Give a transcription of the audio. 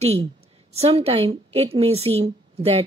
Team. Sometimes it may seem that